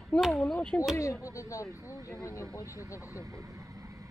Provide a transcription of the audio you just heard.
Ну, воно очень приятно. Больше Буде за обслуживание, больше за все буде.